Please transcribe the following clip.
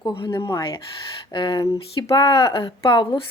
Немає. Хіба Павловськ.